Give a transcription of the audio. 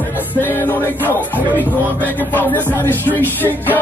Stand on their floor. They be going back and forth. That's how this street shit go.